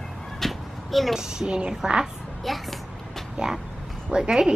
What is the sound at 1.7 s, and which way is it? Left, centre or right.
Speech, right.